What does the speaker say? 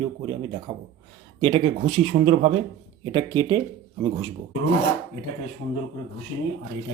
করে আমি দেখাবো। তো এটাকে ঘষি সুন্দরভাবে, এটা কেটে আমি ঘষবো। চলুন এটাকে সুন্দর করে ঘষে নিই। আর এটা।